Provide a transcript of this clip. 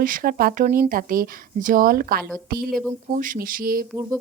পরিষ্কার পাত্র নিন, তাতে জল, কালো তিল এবং কুশ মিশিয়ে পূর্ব।